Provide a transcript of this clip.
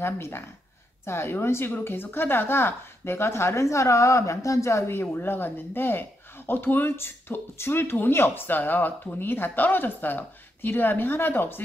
합니다. 자, 이런 식으로 계속 하다가 내가 다른 사람 양탄자 위에 올라갔는데 줄 돈이 없어요. 돈이 다 떨어졌어요. 디르함이 하나도 없을